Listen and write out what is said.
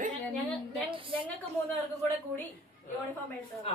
ഞങ്ങൾക്ക് മൂന്നുപേർക്കും കൂടെ കൂടി യൂണിഫോം മേടിച്ചത്.